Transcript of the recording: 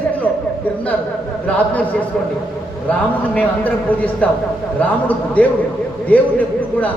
మీరు ఉన్నారు, మీరు ఆత్మీయం చేసుకోండి. రాముని మేము అందరం పూజిస్తాం. రాముడు దేవుడు, దేవుణ్ణి ఎప్పుడు కూడా.